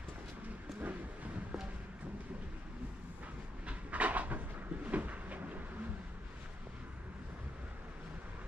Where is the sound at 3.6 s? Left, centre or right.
Right.